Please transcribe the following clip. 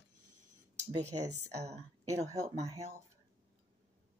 Because it'll help my health.